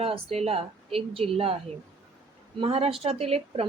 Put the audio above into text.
असलेला एक जिल्हा आहे. महाराष्ट्रातील एक.